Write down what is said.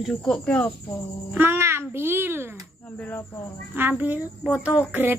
Njukuk ke apa? Mengambil. Ngambil apa? Ngambil foto grab.